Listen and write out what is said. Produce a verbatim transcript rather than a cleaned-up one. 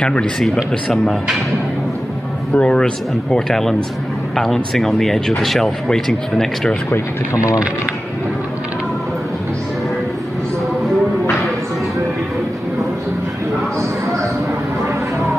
Can't really see, but there's some uh, Broras and Port Ellens balancing on the edge of the shelf, waiting for the next earthquake to come along.